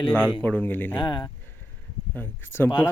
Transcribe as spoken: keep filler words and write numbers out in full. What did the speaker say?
लाल पडून गेलेली. हा. संपूर्ण.